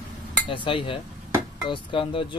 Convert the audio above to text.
ऐसा ही है। और उसका अंदर जो